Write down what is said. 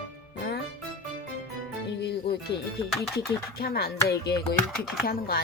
응? 이거 이렇게 이렇게 이렇게 이렇게, 이렇게 하면 안 돼. 이게 이거 이렇게 이렇게 하는 거.